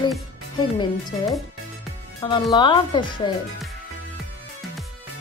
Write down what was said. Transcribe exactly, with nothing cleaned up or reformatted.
Pigmented, and I love the shade.